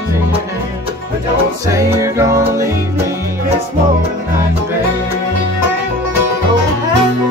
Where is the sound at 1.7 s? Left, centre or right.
Centre.